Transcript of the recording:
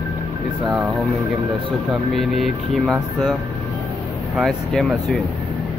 It's a home game, the Super Mini Keymaster Prize Game Machine.